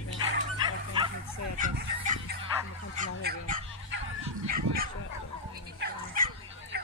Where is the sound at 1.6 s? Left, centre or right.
Right.